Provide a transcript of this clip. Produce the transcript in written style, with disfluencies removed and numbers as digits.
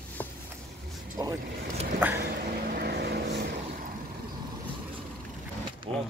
Ой.